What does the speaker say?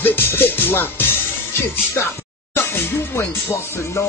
Vic Pitlock. Kid, stop. Something you ain't bustin' on.